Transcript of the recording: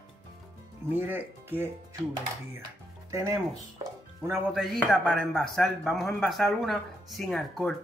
Mire qué chulería. Tenemos una botellita para envasar. Vamos a envasar una sin alcohol.